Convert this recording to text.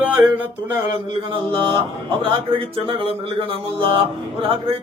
തുണകളെ നൽകണല്ല, അവർ ആഗ്രഹിച്ച ഇണകളെ നൽകണമല്ല, അവർ ആഗ്രഹിച്ച.